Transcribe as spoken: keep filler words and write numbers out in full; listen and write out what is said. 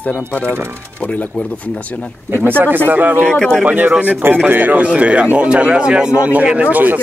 Estar amparada por el acuerdo fundacional. El mensaje está dado, compañeros, compañeros. Este, no, no, Muchas gracias. No, no, no, sí. Tienen cosas.